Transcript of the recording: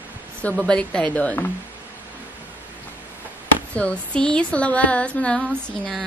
So, babalik tayo doon. So, see you sa labas, mga kusina.